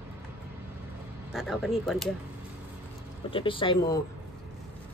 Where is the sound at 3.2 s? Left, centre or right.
Centre.